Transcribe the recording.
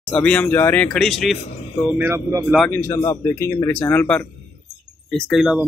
अभी हम जा रहे हैं खड़ी शरीफ, तो मेरा पूरा व्लॉग इंशाल्लाह आप देखेंगे मेरे चैनल पर। इसके अलावा।